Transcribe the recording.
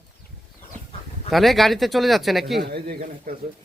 তাহলে গাড়িতে চলে যাচ্ছে নাকি? এই যে এখানে একটা আছে।